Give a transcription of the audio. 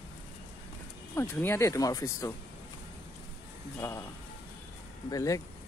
অঁ, ধুনীয়া দেই তোমাৰ অফিচটো। বা, বেলেগ।